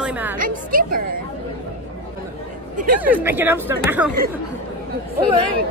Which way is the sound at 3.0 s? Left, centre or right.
Centre.